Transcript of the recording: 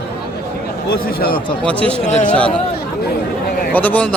25,000। 25 কিন্তু এটা চাওয়া দাম। কত পর্যন্ত?